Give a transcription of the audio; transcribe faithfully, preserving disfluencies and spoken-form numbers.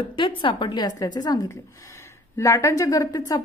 गर्तेत सापडली असल्याचे सांगितले. लाटांच्या गर्तेत साप.